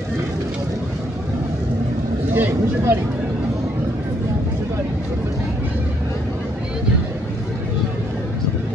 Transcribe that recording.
Okay, who's your buddy? Who's your buddy? What's their name?